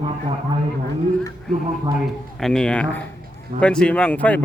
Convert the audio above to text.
ความปลอดภัยของลูกบั้งไฟ อันนี้ฮะเพิ่นสีบั้งไฟ